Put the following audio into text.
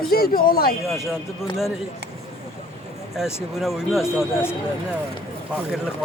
Güzel bir olay. Yaşantı bundan eski buna uymaz tabii eskiden ne var? Fakirlik.